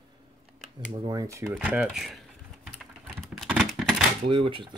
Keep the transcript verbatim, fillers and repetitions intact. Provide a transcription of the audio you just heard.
And we're going to attach the blue, which is the